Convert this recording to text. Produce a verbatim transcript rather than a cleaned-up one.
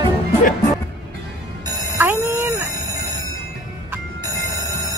I mean...